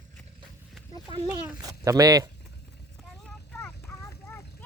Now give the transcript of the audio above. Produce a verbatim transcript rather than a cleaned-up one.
มาจำแม่ จะแม่